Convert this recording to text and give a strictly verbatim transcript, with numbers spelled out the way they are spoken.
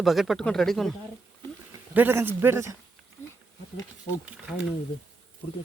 Bucket పట్టుకొని రెడీగా ఉన్నా. బేట కంచి బేట. ಹೋಗು. ಇದು.